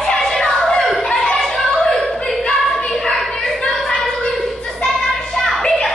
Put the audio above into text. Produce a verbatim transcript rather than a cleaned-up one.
Attention all who! Attention all who! We've got to be heard. There's no time to lose. So send out a shout. We can.